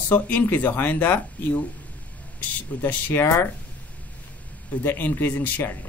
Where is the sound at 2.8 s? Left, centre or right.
Left.